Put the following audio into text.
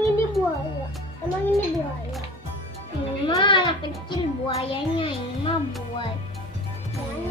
Ini buaya. Emang ini buaya? Ini mah anak kecil buayanya, ini mah buaya.